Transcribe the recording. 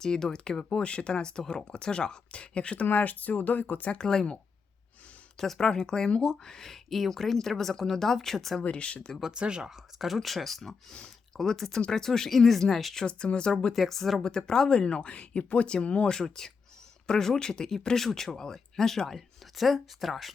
Тієї довідки ВПО з 2014 року. Це жах. Якщо ти маєш цю довідку, це клеймо. Це справжнє клеймо, і Україні треба законодавчо це вирішити, бо це жах, скажу чесно. Коли ти з цим працюєш і не знаєш, що з цим зробити, як це зробити правильно, і потім можуть прижучити і прижучували. На жаль, то це страшно.